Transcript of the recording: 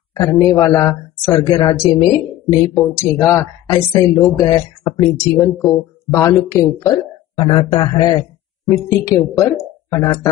करने वाला स्वर्ग राज्य में नहीं पहुंचेगा। ऐसे लोग अपने जीवन को बालू के ऊपर बनाता है, मिट्टी के ऊपर बनाता।